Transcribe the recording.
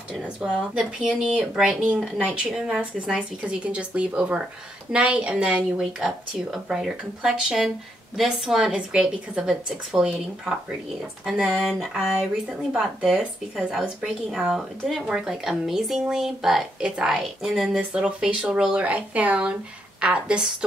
As well. The Peony Brightening Night Treatment Mask is nice because you can just leave overnight and then you wake up to a brighter complexion. This one is great because of its exfoliating properties. And then I recently bought this because I was breaking out. It didn't work like amazingly, but it's aight. And then this little facial roller I found at this store.